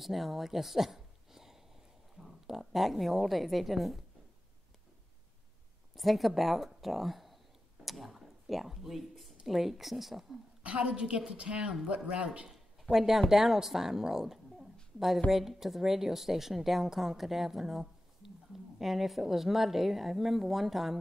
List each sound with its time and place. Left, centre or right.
0.0 s a woman's voice: centre
5.9 s speech: centre
7.8 s a sound: centre
9.5 s speech: centre
10.6 s a woman's voice: right
12.9 s speech: centre